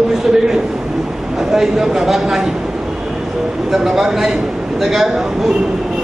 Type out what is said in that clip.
गोष्ट वेगळी. आता इथं प्रभाग नाही, इथं प्रभाग नाही, इथं काय बूथ.